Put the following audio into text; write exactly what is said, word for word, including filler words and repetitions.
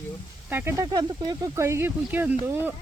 ಟಕ ಟಕ ಅಂತ ಕುಯ್ಯಕ ಕೈಗೆ ಕುಯ್ಕೊಂಡು.